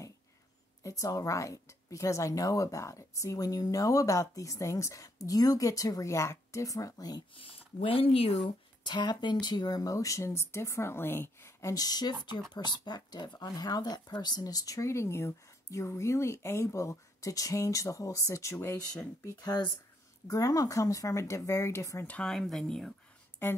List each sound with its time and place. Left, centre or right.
0.8 s a woman's voice: left
8.8 s a woman's voice: left
11.7 s speech: left
19.4 s speech: left
20.2 s a woman's voice: left
22.0 s speech: centre
22.3 s speech: centre